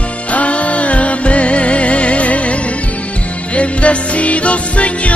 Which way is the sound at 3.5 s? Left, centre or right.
Left.